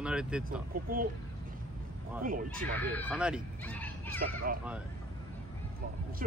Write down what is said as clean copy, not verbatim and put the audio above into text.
離れてった。ここの位置までかなり来たから、はい。まあ、後ろ。